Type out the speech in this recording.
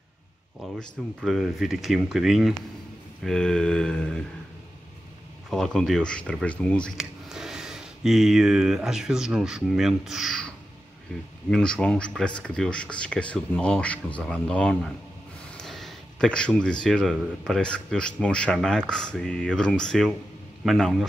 Olá, hoje estou para vir aqui um bocadinho falar com Deus através de música e às vezes nos momentos menos bons parece que Deus que se esqueceu de nós, que nos abandona. Até costumo dizer, parece que Deus tomou um Xanax e adormeceu, mas não, Ele